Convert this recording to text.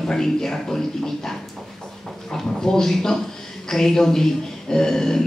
Per l'intera collettività. A proposito, credo di